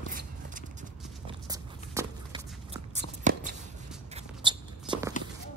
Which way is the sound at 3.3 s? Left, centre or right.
Centre.